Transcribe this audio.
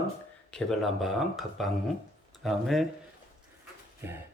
개별 난방 각 방, 그 다음에.